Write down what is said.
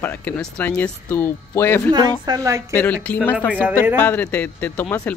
Para que no extrañes tu pueblo. Nice, I like it. Pero el clima está súper padre. Te tomas el